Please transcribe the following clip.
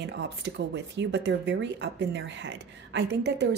An obstacle with you, but they're very up in their head. I think that there's